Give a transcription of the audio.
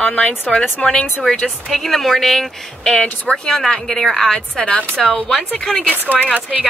Online store this morning, so we're just taking the morning and just working on that and getting our ads set up. So once it kind of gets going, I'll tell you guys.